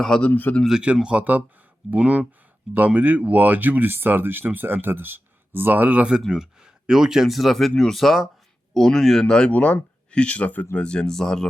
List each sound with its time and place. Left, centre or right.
0.3 s a man's voice: left
0.7 s speech: centre
9.5 s speech: left; by 11.4 s centre